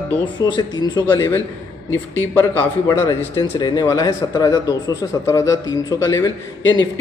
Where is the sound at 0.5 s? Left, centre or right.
Centre.